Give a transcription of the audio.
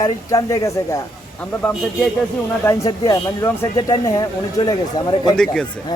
গাড়ি টান দিয়ে গেছে গা, আমরা বাম সাইড দিয়ে আইতেছি, ওনার ডাইন সাইড দিয়ে, মানে রং সাইড দিয়ে টান, হ্যাঁ উনি চলে গেছে। আমার কোন দিক গেছে? হ্যাঁ।